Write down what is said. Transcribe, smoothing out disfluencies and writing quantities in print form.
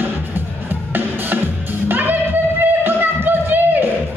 Allez, le public, on applaudit.